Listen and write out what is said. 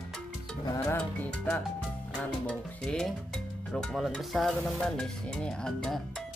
Sekarang kita unboxing truk molen besar teman-teman. Di sini ada.